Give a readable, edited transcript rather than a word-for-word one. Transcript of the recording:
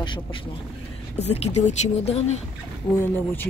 Саша пошла закидывать чемоданы. Вон она в очередь.